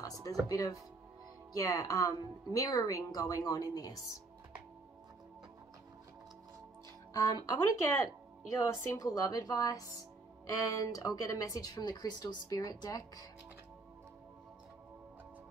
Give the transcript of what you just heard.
So there's a bit of, yeah, mirroring going on in this. I want to get your simple love advice, and I'll get a message from the Crystal Spirit deck.